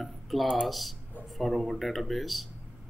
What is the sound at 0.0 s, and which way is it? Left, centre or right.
Music, centre.